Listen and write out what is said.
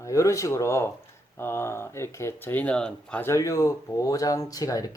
이런 식으로 이렇게 저희는 과전류 보호장치가 이렇게.